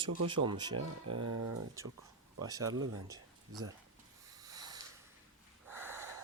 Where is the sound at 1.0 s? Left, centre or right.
Right.